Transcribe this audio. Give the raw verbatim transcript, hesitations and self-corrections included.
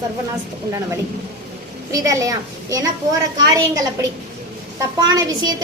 சர்வநாசத்துக்கு உண்டான வழி. புரியுதா இல்லையா? ஏன்னா போற காரியங்கள் அப்படி தப்பான விஷயத்தை.